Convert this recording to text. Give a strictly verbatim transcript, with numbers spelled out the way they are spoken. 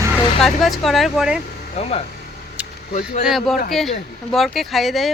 তো কাজ বাজ করার পরে হ্যাঁ, বরকে বরকে খাইয়ে দেয়।